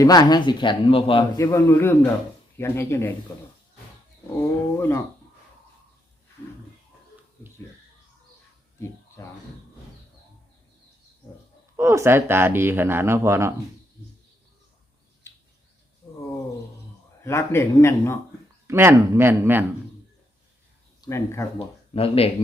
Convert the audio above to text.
สิมาแฮงสิแข็งบ่พอ เออสิเบิ่งดูลืมดอกเขียนให้จังได๋ก็บ่โอ้ยเนาะเขียนติดสาม โอ้สายตาดีขนาดเนาะพอเนาะ โอ้ลักเลขแม่นเนาะ แม่นแม่นแม่น แม่นคักบ่ นักเด็ก